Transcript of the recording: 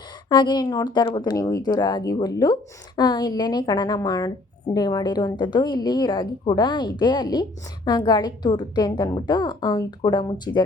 ಹಾಗೆ ನೋಡ್ತಾ ಇರ್ಬೋದು ನೀವು, ಇದು ರಾಗಿ ಹುಲ್ಲು ಇಲ್ಲೇನೆ ಕಣನ ಮಾಡಿರುವಂಥದ್ದು. ಇಲ್ಲಿ ರಾಗಿ ಕೂಡ ಇದೆ. ಅಲ್ಲಿ ಗಾಳಿಗೆ ತೂರುತ್ತೆ ಅಂತ ಅಂದ್ಬಿಟ್ಟು ಇದು ಕೂಡ ಮುಚ್ಚಿದ್ದಾರೆ.